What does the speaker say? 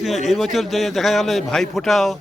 এবছর দেখা গেল ভাইফোঁটা।